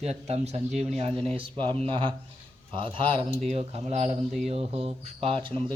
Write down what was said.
தம் Sanjeevani Anjaneya சுவாமினः பாதாரவந்தியோ கமலாலவந்தியோः புஷ்பார்ச்சனம்.